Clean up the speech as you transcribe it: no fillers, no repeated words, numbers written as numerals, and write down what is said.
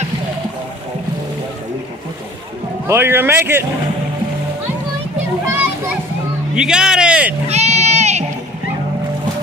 Well, you're gonna make it. I'm going to try this one. You got it! Yay!